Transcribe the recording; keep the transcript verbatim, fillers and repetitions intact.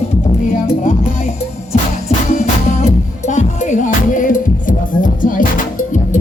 เรียงรายชาชา ตายลาย ส่วนหัวใจยัง